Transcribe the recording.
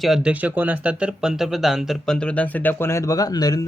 अध्यक्ष कोण असतात? तर पंतप्रधान. तर पंतप्रधान सध्या कोण आहेत बघा, नरेंद्र.